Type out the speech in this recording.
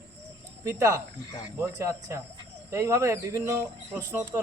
পিতা। বলছে আচ্ছা। তো এইভাবে বিভিন্ন প্রশ্ন উত্তর।